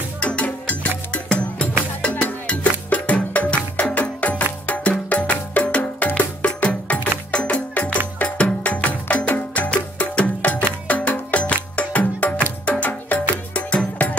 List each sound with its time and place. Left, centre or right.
0.2 s music: left